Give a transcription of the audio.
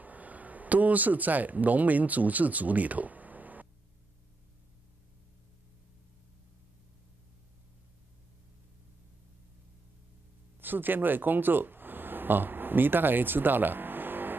都是在农民组织组里头。市建会工作啊，你大概也知道了。